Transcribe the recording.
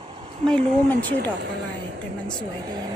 ไม่รู้มันชื่อดอกอะไร แต่มันสวยดี